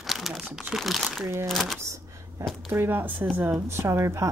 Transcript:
I got some chicken strips. Got 3 boxes of strawberry pie.